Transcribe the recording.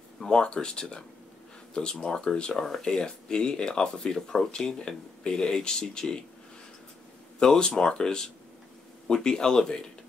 Markers to them. Those markers are AFP, alpha-fetoprotein, and beta-HCG. Those markers would be elevated.